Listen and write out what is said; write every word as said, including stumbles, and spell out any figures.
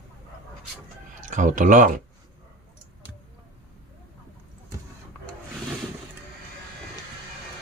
เข้าตัวร่อง